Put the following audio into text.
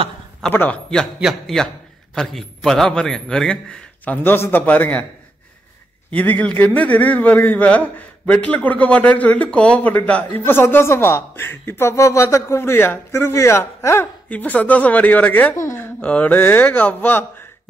அப்படா வா, யா யா யா பாருங்க, இப்பதான் பாருங்க, பாருங்க சந்தோஷத்தை பாருங்க. இதுங்களுக்கு என்ன தெரியுது பாருங்க. இவ பெட்ல கொடுக்க மாட்டேன்னு சொல்லிட்டு கோவப்பட்டுட்டா. இப்ப சந்தோஷமா? இப்ப அப்பா பார்த்தா கூப்பிடுவியா திரும்பியா? இப்ப சந்தோஷமாடி உனக்கு? அடே அப்பா.